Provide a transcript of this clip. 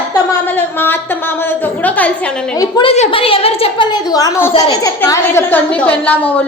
మా అత్త మామలతో కూడా కలిసాను నేను. ఇప్పుడే చెప్పు. మరి ఎవరు చెప్పలేదు, ఆమె ఒక్కతే చెప్తే సరే, ఆయన నేను ఎట్లా చెప్తాడు నీ నమ్ముతావు? పెళ్ళాం.